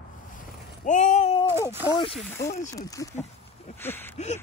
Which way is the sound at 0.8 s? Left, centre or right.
Left.